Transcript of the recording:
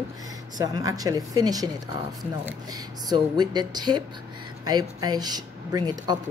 So I'm actually finishing it off now. So with the tip, I bring it up.